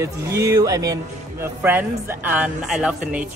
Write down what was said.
You, I mean, friends, and I love the nature.